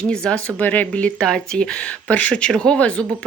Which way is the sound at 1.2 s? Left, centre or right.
Centre.